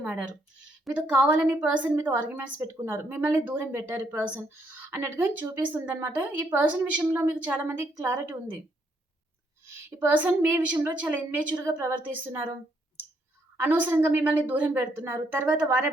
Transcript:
ఆడారు. మీతో కావాలని పర్సన్ మీతో ఆర్గ్యుమెంట్స్ పెట్టుకున్నారు. మిమ్మల్ని దూరం పెట్టారు ఈ పర్సన్ అన్నట్టుగా చూపిస్తుందనమాట. ఈ పర్సన్ విషయంలో మీకు చాలామందికి క్లారిటీ ఉంది. ఈ పర్సన్ మీ విషయంలో చాలా ఇమ్మెచ్యూర్గా ప్రవర్తిస్తున్నారు. అనవసరంగా మిమ్మల్ని దూరం పెడుతున్నారు. తర్వాత వారే